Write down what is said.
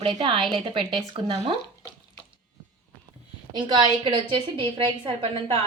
ఇప్పుడైతే ఆయిల్ అయితే పెట్టేసుకుందాము. ఇంకా ఇక్కడ వచ్చేసి డీప్ ఫ్రైకి సరిపడినంత.